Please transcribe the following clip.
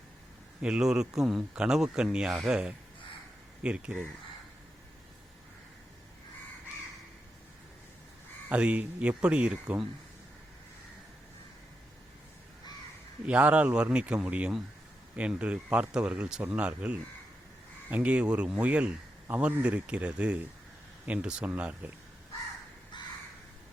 எல்லோருக்கும் கனவு கன்னியாக இருக்கிறது. அது எப்படி இருக்கும், யாரால் வர்ணிக்க முடியும் என்று பார்த்தவர்கள் சொன்னார்கள், அங்கே ஒரு முயல் அமர்ந்திருக்கிறது என்று சொன்னார்கள்.